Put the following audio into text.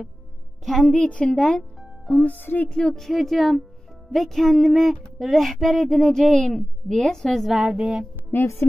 Kendi içinden onu sürekli okuyacağım ve kendime rehber edineceğim diye söz verdi. Mevsim.